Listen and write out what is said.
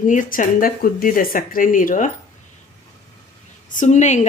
ನೀರು ಚೆಂದ ಕುದ್ದಿದೆ, ಸಕ್ಕರೆ ನೀರು. ಸುಮ್ಮನೆ ಹಿಂಗೆ.